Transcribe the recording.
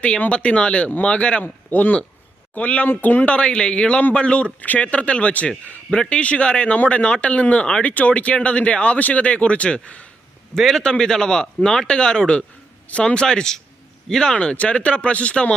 84 മകരം 1. കൊല്ലം കുണ്ടറയിലെ ഇളമ്പള്ളൂർ ക്ഷേത്രത്തിൽ വച്ച് ബ്രിട്ടീഷുകാരെ നമ്മുടെ നാട്ടിൽ നിന്ന് അടിച്ചോടിക്കേണ്ടതിന്റെ ആവശ്യകതയെക്കുറിച്ച് വേലുത്തമ്പി ദളവ നാട്ടുകാരോട് സംസാരിച്ചു. ഇതാണ് ചരിത്ര പ്രശസ്തമായ.